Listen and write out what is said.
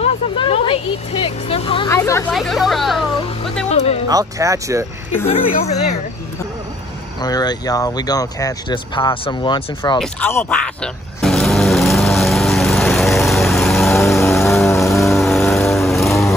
No, they eat ticks. They're harmless. I don't like those though. But they want it. I'll catch it. He's literally over there. All right, you all, we going to catch this possum once and for all. It's our possum.